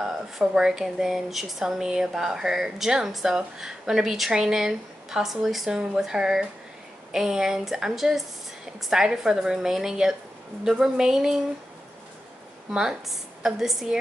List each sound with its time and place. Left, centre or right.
0.0 s a woman's voice: centre
12.7 s a woman's voice: centre